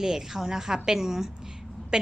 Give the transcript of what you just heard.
เขานะคะ เป็น